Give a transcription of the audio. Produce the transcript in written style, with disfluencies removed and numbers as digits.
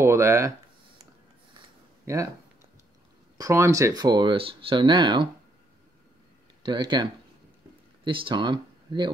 There. Yeah. Primes it for us. So now, do it again. This time, a little.